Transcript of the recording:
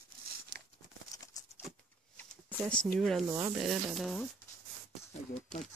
Hvis jeg snur den nå, blir det bedre da? Det er godt nok.